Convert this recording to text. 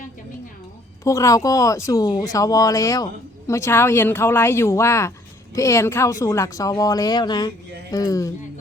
จะไม่เหงา พวกเราก็สู่สวแล้ว เมื่อเช้าเห็นเขาไลฟ์อยู่ว่าพี่แอนเข้าสู่หลักสวแล้วนะเออ